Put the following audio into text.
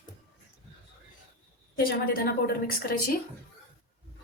त्याच्यामध्ये धना powder mix करायची.